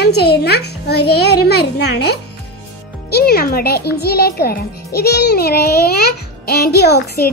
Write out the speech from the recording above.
ചെയ്യുന്ന ഒരേ ഒരു മരുന്നാണ്. ഇനി നമ്മുടെ ഇഞ്ചിയിലേക്ക് വരാം. ഇതിൽ നിറയെ ആന്റി.